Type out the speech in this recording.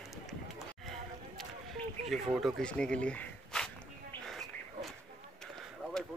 ये फ़ोटो खींचने के लिए।